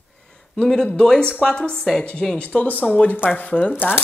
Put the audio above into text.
Número 247, gente. Todos são eau de parfum, tá?